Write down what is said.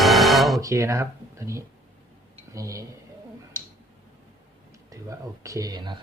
ก็โอเคนะครับ ตัวนี้ นี่ ถือว่าโอเคนะครับ